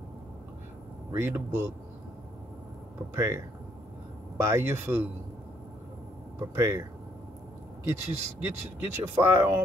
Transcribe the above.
Read the book. Prepare. Buy your food. Prepare. Get your firearm.